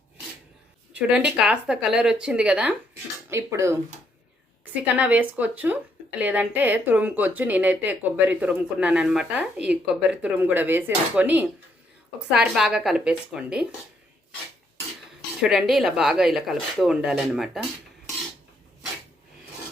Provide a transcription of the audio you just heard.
చూడండి, కాస్త కలర్ వచ్చింది కదా. ఇప్పుడు మిక్సీకన్నా వేసుకోవచ్చు, లేదంటే తురుముకోవచ్చు. నేనైతే కొబ్బరి తురుముకున్నాను అనమాట. ఈ కొబ్బరి తురుము కూడా వేసేసుకొని ఒకసారి బాగా కలిపేసుకోండి. చూడండి, ఇలా బాగా ఇలా కలుపుతూ ఉండాలన్నమాట.